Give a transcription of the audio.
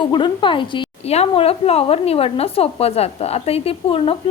उघडून पाहायची, यामुळं फ्लॉवर निवडणं सोपं जातं. आता इथे पूर्ण.